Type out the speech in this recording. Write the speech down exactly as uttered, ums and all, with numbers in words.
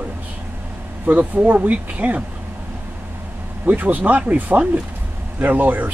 For the four-week camp, which was not refunded, their lawyers.